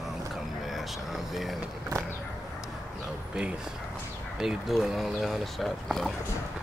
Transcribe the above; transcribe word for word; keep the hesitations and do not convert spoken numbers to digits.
I'm coming, man. Sean Benz, man. You know, biggest, biggest do it, long live hundred shots, you know.